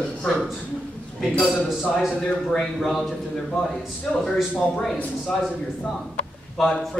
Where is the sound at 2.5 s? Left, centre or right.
Centre.